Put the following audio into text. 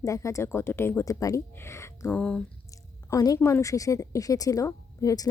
দেখা যাক কতটা এগোতে পারি। তো অনেক মানুষ এসেছিলো, ভেবেছিলাম।